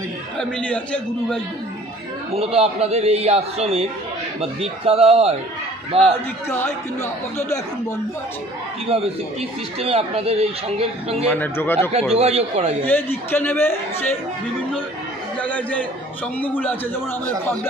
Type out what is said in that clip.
Family আছে, গুরু ভাই গুরু। মূলত আপনাদের এই আশ্রমে বা দীক্ষা দেওয়া হয় বা দীক্ষা হয়, কিন্তু আপাতত এখন বন্ধ আছে। কিভাবে কি সিস্টেমে আপনাদের এই সঙ্গের সঙ্গে মানে যোগাযোগ একটা যোগাযোগ করা যায়? যে দীক্ষা নেবে সে বিভিন্ন জায়গায় যে সঙ্ঘগুলো আছে, যেমন আমাদের খড়দা।